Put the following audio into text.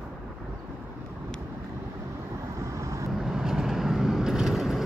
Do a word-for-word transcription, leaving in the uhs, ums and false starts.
(no speech)